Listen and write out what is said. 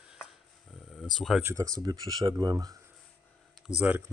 Słuchajcie, tak sobie przyszedłem zerknąć.